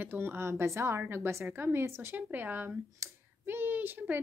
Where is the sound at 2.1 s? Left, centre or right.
Right.